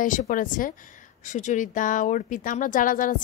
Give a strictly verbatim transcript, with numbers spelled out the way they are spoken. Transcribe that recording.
এসে পড়েছে, সুচরিতা, অর্পিতা, আমরা যারা যারা।